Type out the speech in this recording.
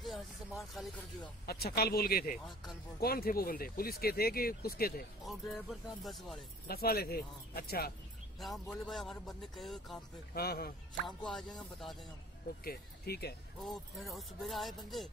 यहाँ से सामान खाली कर दिया। अच्छा, कल बोल गए थे? हाँ, कल बोल। कौन थे वो बंदे? पुलिस के थे कि किसके थे? और ड्राइवर था, बस वाले। बस वाले थे? हाँ। अच्छा। फिर हम बोले भाई हमारे बंदे गए हुए काम पे। हाँ हाँ। शाम को आ जाएंगे, हम बता देंगे हम। ओके, ठीक है। वो फिर सुबह आए बंदे।